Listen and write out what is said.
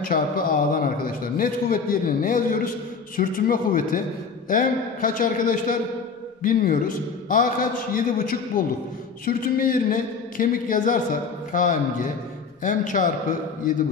Çarpı A'dan arkadaşlar. Net kuvvet yerine ne yazıyoruz? Sürtünme kuvveti. M kaç arkadaşlar? Bilmiyoruz. A kaç? 7,5 bulduk. Sürtünme yerine kemik yazarsak KMG M çarpı 7,5.